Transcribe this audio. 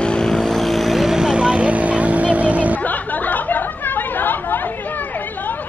ไม่ล็อกไม่ล็อก